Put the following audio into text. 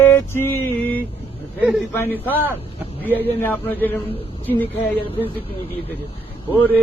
Fancy পাইনি sir, বিয়ে জেনে আপনার যেরকম চিনি খেয়ে যেন ফেন্সি চিনি খেয়েছে ওরে।